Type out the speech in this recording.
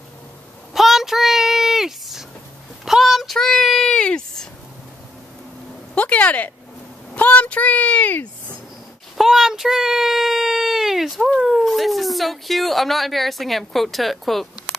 Palm trees! Palm trees! Look at it! Palm trees! Palm trees! Woo! This is so cute. I'm not embarrassing him. Quote to quote.